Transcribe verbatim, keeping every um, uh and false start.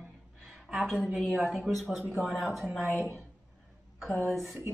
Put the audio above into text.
After the video, I think we're supposed to be going out tonight because